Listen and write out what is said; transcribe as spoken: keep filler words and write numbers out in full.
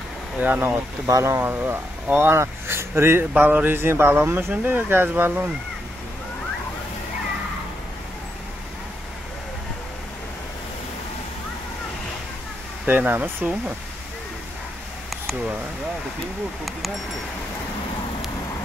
Yana otdi balon, ana rezin balonmi shunda yo gaz balonmi? Penami, suvmi? Suv, ha? Yo'q, suv bu, ko'p emas bu.